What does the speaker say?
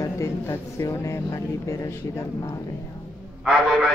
Tentazione, ma liberaci dal male. Ave.